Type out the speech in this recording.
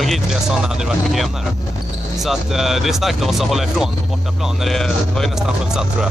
Tre sådana hade det varit mycket jämnare. Så att det är starkt av oss att hålla ifrån på bortaplan när det var ju nästan fullsatt tror jag.